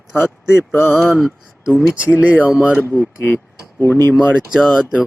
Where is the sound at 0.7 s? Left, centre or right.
Left.